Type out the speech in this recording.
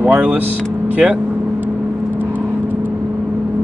Wireless kit.